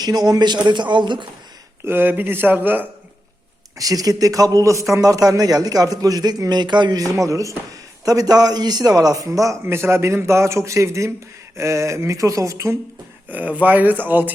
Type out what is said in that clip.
Yine 15 adet aldık. Bilgisayarda şirkette kablolu standart haline geldik. Artık Logitech MK120 alıyoruz. Tabi daha iyisi de var aslında. Mesela benim daha çok sevdiğim Microsoft'un Wireless 6.